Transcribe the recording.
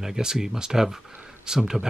I guess he must have some tobacco.